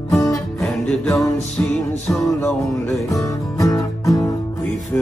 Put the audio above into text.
And it don't seem so lonely. We feel.